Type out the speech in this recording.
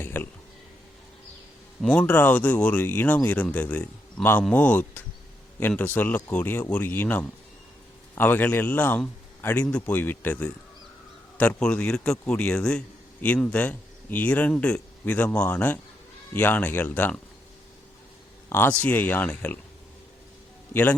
மூன்றாவது ஒரு இனம் இருந்தது, மமூத் என்று சொல்லக்கூடிய ஒரு இனம். அவைகள் எல்லாம் அழிந்து போய்விட்டது. தற்பொழுது இருக்கக்கூடியது இந்த இரண்டு விதமான யானைகள்தான், ஆசிய யானைகள்.